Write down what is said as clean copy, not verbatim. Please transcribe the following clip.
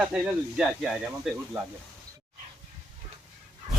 થઈને લીધા છે હાર્યા, મને તો એવું જ લાગે.